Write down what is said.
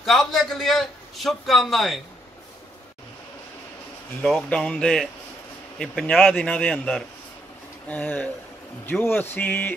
मुकाबले के लिए शुभकामनाएं। लॉकडाउन ਦੇ ਇਹ 50 ਦਿਨਾਂ ਦੇ ਅੰਦਰ ਜੋ ਅਸੀਂ।